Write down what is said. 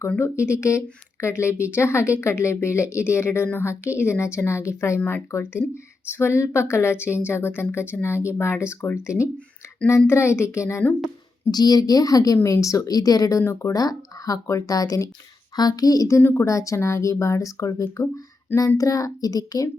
ಇದಕ್ಕೆ ಕಡಲೆ ಬೀಜ ಹಾಗೆ ಕಡಲೆಬೇಳೆ ಇದೆರಡನ್ನು ಹಾಕಿ ಇದನ್ನು ಚೆನ್ನಾಗಿ ಫ್ರೈ ಮಾಡ್ಕೊಳ್ತೀನಿ. ಸ್ವಲ್ಪ ಕಲರ್ ಚೇಂಜ್ ಆಗೋ ತನಕ ಚೆನ್ನಾಗಿ ಬಾಡಿಸ್ಕೊಳ್ತೀನಿ. ನಂತರ ಇದಕ್ಕೆ ನಾನು ಜೀರಿಗೆ ಹಾಗೆ ಮೆಣಸು ಇದೆರಡನ್ನು ಕೂಡ ಹಾಕ್ಕೊಳ್ತಾ ಇದ್ದೀನಿ. ಹಾಕಿ ಇದನ್ನು ಕೂಡ ಚೆನ್ನಾಗಿ ಬಾಡಿಸ್ಕೊಳ್ಬೇಕು. ನಂತರ ಇದಕ್ಕೆ.